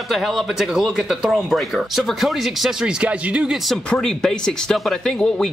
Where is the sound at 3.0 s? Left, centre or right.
Centre.